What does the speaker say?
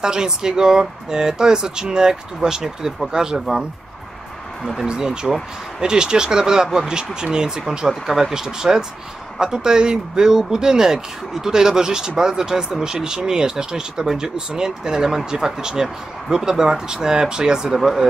Starzyńskiego. To jest odcinek tu właśnie, który pokażę Wam na tym zdjęciu. Wiecie, ścieżka rowerowa była gdzieś tu, się mniej więcej kończyła, ten kawałek jeszcze przed. A tutaj był budynek i tutaj rowerzyści bardzo często musieli się mijać. Na szczęście to będzie usunięty ten element, gdzie faktycznie był problematyczne przejazdy